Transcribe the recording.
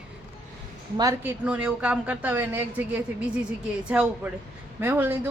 માર્કેટનું ને એવું કામ કરતા હોય ને એક જગ્યાએથી બીજી જગ્યાએ જવું પડે. મેહુલની.